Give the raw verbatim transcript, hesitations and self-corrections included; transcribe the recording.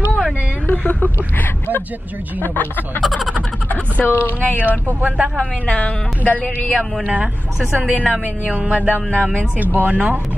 Morning! Budget Georgina Wilson. So, ngayon, pupunta kami ng Galleria muna. Susundin namin yung madam namin, si Bono.